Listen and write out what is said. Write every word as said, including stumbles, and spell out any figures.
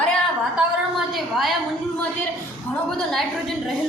આ વાતાવરણમાં જે વાયુમંડળમાં અત્યારે ઘણો બધો નાઇટ્રોજન રહેલો.